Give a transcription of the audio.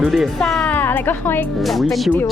ดูดิ ซ่าอะไรก็ห้อยแบบเป็น อุ้ยชิล feel.